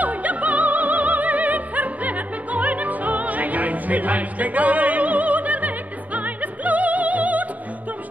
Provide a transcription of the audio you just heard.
Neuer Wein, verklärt mit goldenem Schein. Schenk ein, schenk ein, schenk ein. Erweckt des Weines Glut, drum.